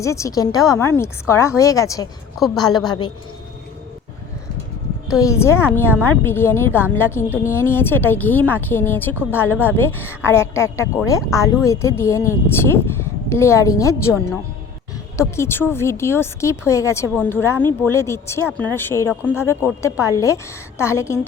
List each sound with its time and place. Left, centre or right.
0.0 s a woman's voice: centre
5.1 s a woman's voice: centre
15.2 s a woman's voice: centre